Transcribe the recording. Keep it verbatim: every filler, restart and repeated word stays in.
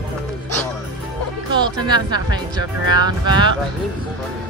Colton, that's not funny to joke around about. That is funny.